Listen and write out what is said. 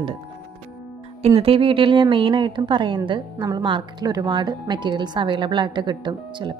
ഇന്നത്തെ ഈ വീഡിയോയിൽ ഞാൻ മെയിനായിട്ടും പറയുന്നത്, നമ്മൾ മാർക്കറ്റിൽ ഒരുപാട് മെറ്റീരിയൽസ് അവൈലബിൾ ആയിട്ട് കിട്ടും. ചിലപ്പോൾ.